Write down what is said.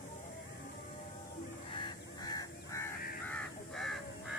(no speech)